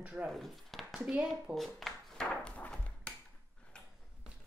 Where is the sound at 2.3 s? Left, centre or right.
Centre.